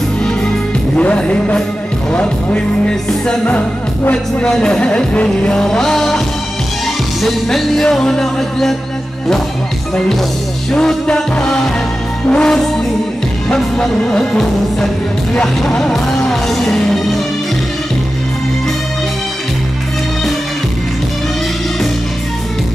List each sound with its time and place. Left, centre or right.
0.2 s music: centre
10.7 s music: centre